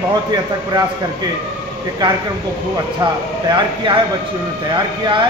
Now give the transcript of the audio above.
बहुत ही अथक प्रयास करके ये कार्यक्रम को खूब अच्छा तैयार किया है, बच्चियों ने तैयार किया है।